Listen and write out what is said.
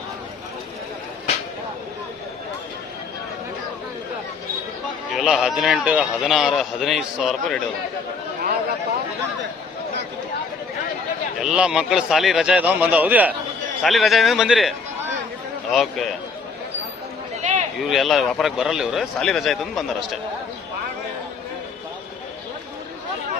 ಇವೆಲ್ಲ 18, 16, 15 ಸಾವಿರ ರೂಪಾಯಿ ರೇಟ್ ಅದಾವ. ಎಲ್ಲ ಮಕ್ಕಳು ಸಾಲಿ ರಜಾ ಇದಾವ ಬಂದ. ಹೌದಾ? ಸಾಲಿ ರಜಾ ಇದೆ ಬಂದಿರಿ. ಓಕೆ. ಇವ್ರು ಎಲ್ಲ ವ್ಯಾಪಾರಕ್ಕೆ ಬರಲ್ಲ, ಇವರು ಸಾಲಿ ರಜಾ ಐತಂದು ಬಂದಾರ ಅಷ್ಟೇ.